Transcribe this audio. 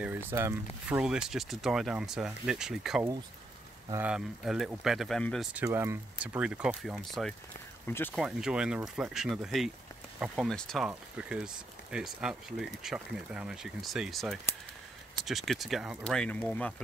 Here is for all this just to die down to literally coals, a little bed of embers to brew the coffee on. So I'm just quite enjoying the reflection of the heat up on this tarp because it's absolutely chucking it down, as you can see. So it's just good to get out the rain and warm up a